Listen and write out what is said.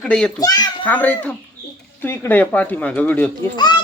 इकडे ये तू, थांब रे थांब, तू इकडे ये पाठीमागं व्हिडिओत ये.